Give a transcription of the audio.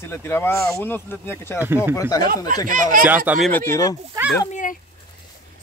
Si le tiraba a uno, le tenía que echar a todos, por esta gente no eché que la Si hasta a mí me tiró. Mire.